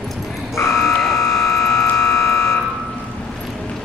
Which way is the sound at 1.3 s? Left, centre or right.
Centre.